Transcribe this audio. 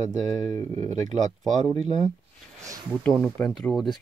De reglat farurile, butonul pentru